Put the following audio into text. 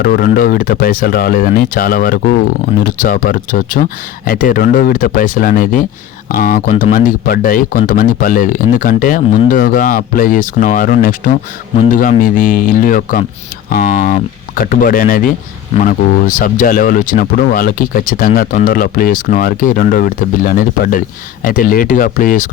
రెండో విడత పైసలు రాలేదని చాలా వరకు నిరుత్సాహపరచవచ్చు. అయితే రెండో విడత పైసలు అనేది కొంతమందికి పడ్డాయి, కొంతమంది పడలేదు. ఎందుకంటే ముందుగా అప్లై చేసుకున్న వారు నెక్స్ట్ ముందుగా మీది ఇల్లు యొక్క కట్టుబడి అనేది మనకు సబ్జా లెవెల్ వచ్చినప్పుడు వాళ్ళకి ఖచ్చితంగా తొందరలో అప్లై చేసుకున్న వారికి రెండో విడత బిల్లు అనేది పడ్డది. అయితే లేటుగా అప్లై చేసుకున్న